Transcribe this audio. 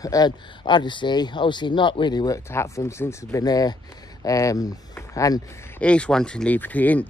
And Odyssey, obviously not really worked out for him since he's been here. And he's wanting to leave. He ain't